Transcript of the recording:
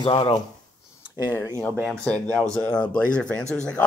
Auto. And, you know, Bam said that was a Blazer fan. So he was like,